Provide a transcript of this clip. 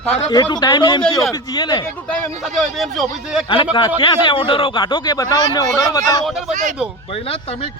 A to time AMC office જઈએ ને. એટલું ટાઈમ એમની સાથે એએમસી ઓફિસ છે. અને ક્યાં છે ઓર્ડરો? કાઢો કે બતાવો અમને, ઓર્ડરો બતાવો. ઓર્ડર બતાવી દો. પહેલા તમે.